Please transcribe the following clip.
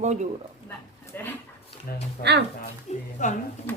บ่อยู่ดอก นั่นเด้ หนึ่งสอง อ้าว สามสี่ห้าหก